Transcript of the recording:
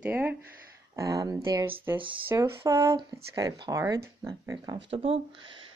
There. There's this sofa. It's kind of hard, not very comfortable.